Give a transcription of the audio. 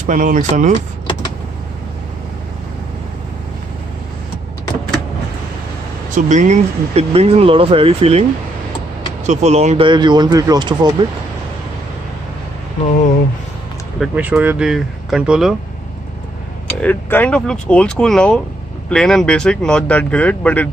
Panoramic sunroof. So it brings in a lot of airy feeling. So for long drives you won't feel claustrophobic. Now let me show you the controller. It kind of looks old school now, plain and basic, not that great, but it